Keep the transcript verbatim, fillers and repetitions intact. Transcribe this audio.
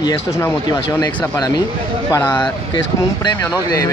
Y esto es una motivación extra para mí, para que es como un premio, ¿no? De